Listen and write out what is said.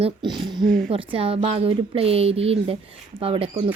കുറച്ച് ആ ഭാഗം ഒരു പ്ലേ ഏരിയ ഉണ്ട്. അപ്പോൾ അവിടെയൊക്കെ ഒന്ന്.